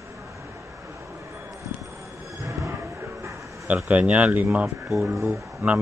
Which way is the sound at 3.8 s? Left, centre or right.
Centre.